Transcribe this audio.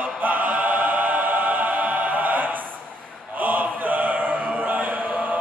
Banks of the